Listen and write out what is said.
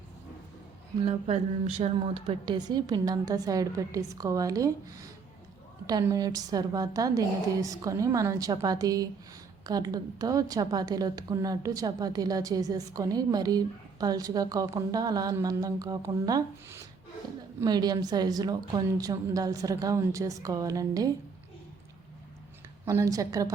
ఇలా 10 నిమిషాలు మూత పెట్టేసి పిండి అంతా సైడ్ పెట్టేసుకోవాలి. 10 మినిట్స్ తర్వాత దీన్ని తీసుకొని మనం చపాతీ కర్రలతో చపాతీలు ఒత్తుకున్నట్టు చపాతీలా చేసేసుకొని, మరీ పలుచగా కాకుండా అలా మందం కాకుండా మీడియం సైజులో కొంచెం దలసరిగా ఉంచేసుకోవాలండి. మనం చక్కెర.